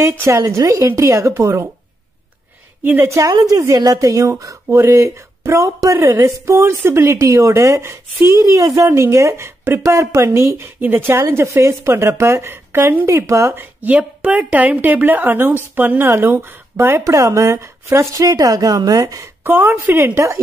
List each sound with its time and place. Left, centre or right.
0.0 s a woman's voice: right
3.0 s a woman's voice: right
4.6 s a woman's voice: right
17.0 s a woman's voice: right
19.4 s a woman's voice: right